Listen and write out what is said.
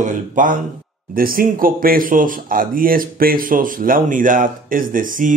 Del pan de 5 pesos a 10 pesos la unidad, es decir,